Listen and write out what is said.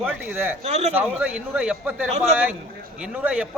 Quality ಇದೆ. 1270 ರೂಪಾಯಿ, 270.